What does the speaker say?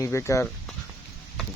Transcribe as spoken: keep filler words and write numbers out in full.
বেকার।